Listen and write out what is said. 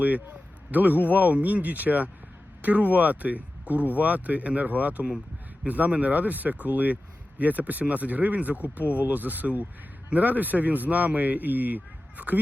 Делегував Міндіча керувати, курувати Енергоатомом. Він з нами не радився, коли яйця по 17 гривень закуповувало ЗСУ. Не радився він з нами і в